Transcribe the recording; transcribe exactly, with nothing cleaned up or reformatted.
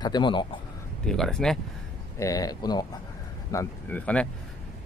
建物っていうかですね、えー、この、なんていうんですかね。